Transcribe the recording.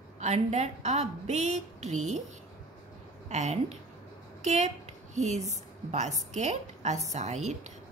under a big tree and kept his basket aside.